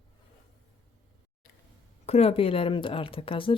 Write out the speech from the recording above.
Kurabiyelerim de artık hazır.